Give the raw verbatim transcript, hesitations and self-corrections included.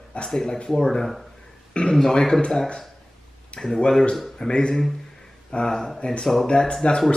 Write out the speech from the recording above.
A state like Florida, no income tax, and the weather's amazing. Uh, and so that's that's where.